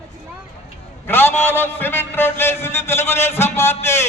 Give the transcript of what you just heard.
గ్రామంలో సిమెంట్ రోడ్లు వేసింది తెలుగుదేశం పార్టీ.